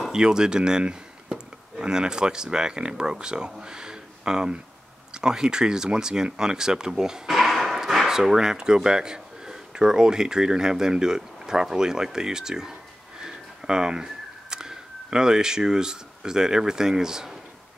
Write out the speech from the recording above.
Yielded, and then I flexed it back and it broke. So all heat treat is once again unacceptable. So we're gonna have to go back to our old heat treater and have them do it properly like they used to. Another issue is that everything is